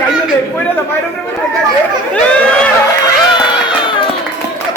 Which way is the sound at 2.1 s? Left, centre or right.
Centre.